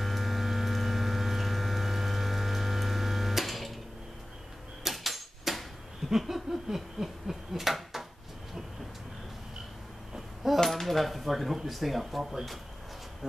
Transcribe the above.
I'm gonna have to fucking hook this thing up properly.